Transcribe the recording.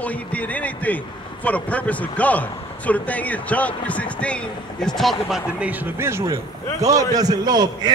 He did anything for the purpose of God. So the thing is, John 3:16 is talking about the nation of Israel. God doesn't love